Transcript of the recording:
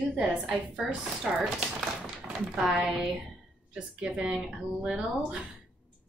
Do this, I first start by just giving a little